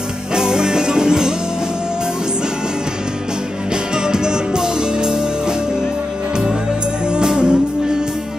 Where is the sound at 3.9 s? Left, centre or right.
Right.